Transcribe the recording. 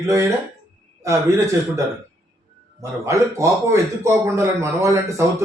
అయినా బిజినెస్ చేసుకుంటారు. మన వాళ్ళు కోపం ఎందుకు కోపం ఉండాలండి? మన వాళ్ళు అంటే సౌత్.